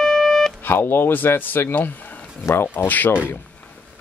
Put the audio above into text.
How low is that signal? Well, I'll show you.